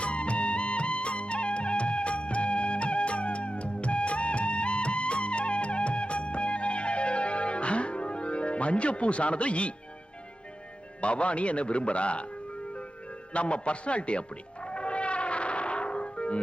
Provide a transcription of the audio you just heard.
மஞ்சப்பூ சாணத்துல ஈ. பவானி என்ன விரும்புறா? நம்ம பர்சனாலிட்டி அப்படி.